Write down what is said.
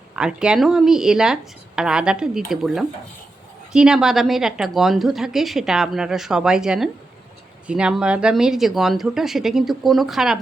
আর কেন আমি এলাচ আর আদাটা দিতে বললাম, চীনা বাদামের একটা গন্ধ থাকে, সেটা আপনারা সবাই জানেন। চীনা বাদামের যে গন্ধটা সেটা কিন্তু কোনো খারাপ।